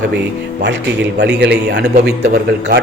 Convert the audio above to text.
ஆகவே வாழ்க்கையில் வலிகளை அனுபவித்தவர்கள்.